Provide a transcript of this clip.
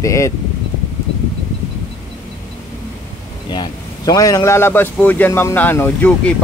Yan. So ngayon, ang lalabas po dyan, ma'am, na ano, Juki.